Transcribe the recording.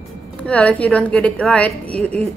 Well, if you don't get it right, you